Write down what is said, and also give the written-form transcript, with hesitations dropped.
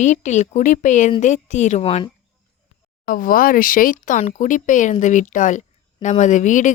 வீட்டில் குடிபெயர்ந்தே தீருவான். அவ்வாறு ஷைத்தான் குடிபெயர்ந்து விட்டால் நமது வீடு.